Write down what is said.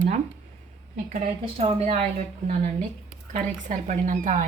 ఇక్కడైతే స్టవ్ మీద ఆయిల్ పెట్టుకున్నానండి. కర్రీకి సరిపడినంత ఆయిల్.